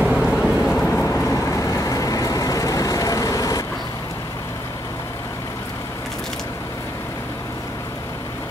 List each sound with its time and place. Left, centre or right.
0.0 s vehicle: centre
0.4 s vehicle: centre
1.0 s vehicle: left